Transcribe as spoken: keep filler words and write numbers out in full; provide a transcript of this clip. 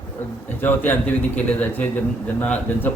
ह्याच्यावरती अंत्यविधी केले जायचे, ज्यां- ज्यांना ज्यांचं.